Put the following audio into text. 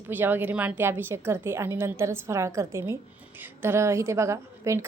पूजा वगैरे मांडते, अभिषेक करते आणि नंतरच फराळ करते मी. तर इथे बघा पेंट.